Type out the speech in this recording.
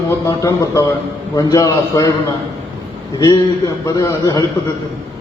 34 ton ಬರ್ತಾವೆ. ಗೊಂಜಾಳ, soybean, ಇದೇ ಬರೀ ಅದೇ ಹಳಿ ಪದ್ಧತಿ.